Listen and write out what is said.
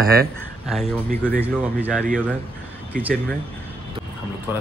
है। ये मम्मी को देख लो, मम्मी जा रही है उधर किचन में। तो हम लोग थोड़ा।